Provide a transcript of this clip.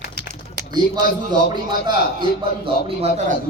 એક બાજુ ઝોપડી માતા, એક બાજુ ઝોપડી માતા.